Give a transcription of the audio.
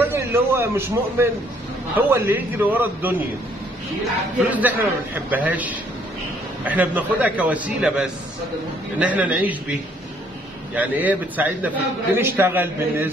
الراجل اللي هو مش مؤمن هو اللي يجري ورا الدنيا. الفلوس دي إحنا ما بنحبهاش، إحنا بناخدها كوسيلة بس ان إحنا نعيش بيها. يعني إيه بتساعدنا في بنشتغل.